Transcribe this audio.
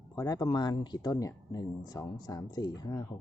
พอได้ประมาณกี่ต้นเนี่ย 1 2 3 4 5 6